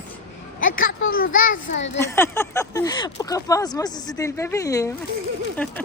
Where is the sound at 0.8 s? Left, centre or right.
Left.